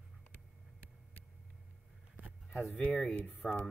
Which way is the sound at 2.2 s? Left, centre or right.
Right.